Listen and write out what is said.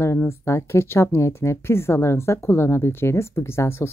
Ketçap niyetine pizzalarınızda kullanabileceğiniz bu güzel sos.